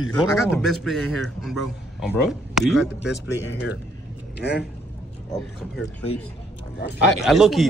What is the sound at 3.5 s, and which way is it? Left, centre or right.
Speech, left.